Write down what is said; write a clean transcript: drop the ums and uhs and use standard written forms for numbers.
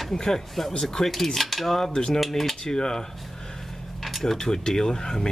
Okay, that was a quick, easy job. There's no need to go to a dealer.